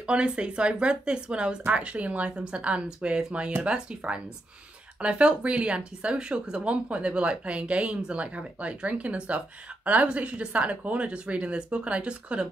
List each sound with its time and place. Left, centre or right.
0.0 s speech: right
2.3 s speech: centre